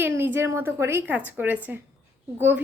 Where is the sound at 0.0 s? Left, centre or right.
Right.